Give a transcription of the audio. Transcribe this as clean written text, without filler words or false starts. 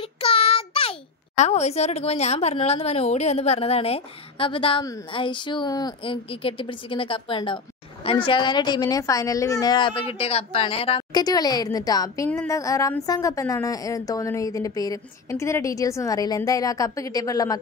ആ voice over എടുക്കുമ്പോൾ ഞാൻ പറഞ്ഞോളാന്ന് പറഞ്ഞ് ഓടി വന്ന് പറഞ്ഞതാണേ. അപ്പോൾ ഇതാ ഐഷു ഈ കെട്ടിപ്പിടിച്ചിരിക്കുന്ന കപ്പ് കണ്ടോ? അനുഷാഖാന്റെ ടീമിന് ഫൈനലിൽ വിന്നറായപ്പോൾ കിട്ടിയ കപ്പാണ്. ക്രിക്കറ്റ് കളിയായിരുന്നു കേട്ടോ. പിന്നെന്താ, റംസാൻ കപ്പ് എന്നാണ് തോന്നുന്നു ഇതിന്റെ പേര്. എനിക്കിതിന്റെ ഡീറ്റെയിൽസ് ഒന്നും അറിയില്ല. എന്തായാലും ആ കപ്പ് കിട്ടിയപ്പോൾ ഉള്ള